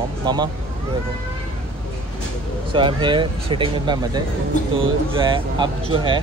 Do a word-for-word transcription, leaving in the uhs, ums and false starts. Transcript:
Mama, so I am here sitting with my mother. तो जो है अब जो है।